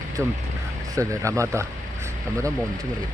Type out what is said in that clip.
좀 써네. 라마다. 라마다 뭔지 모르겠다.